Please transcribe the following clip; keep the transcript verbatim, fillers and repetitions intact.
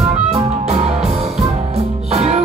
You.